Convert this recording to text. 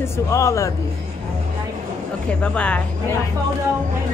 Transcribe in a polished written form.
To all of you. Okay, bye-bye. Photo.